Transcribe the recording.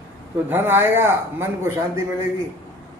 तो धन आएगा, मन को शांति मिलेगी।